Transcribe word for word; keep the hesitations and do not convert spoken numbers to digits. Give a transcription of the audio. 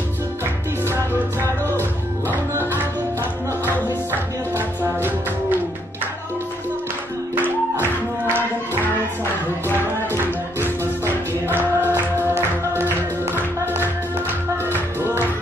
कति साह्रो जाडो लाउन आगो ताप्न आऊ है सभ्यता चाँडो। आफ्नो आँगन आएछ है। क्रिसमस फर्केर।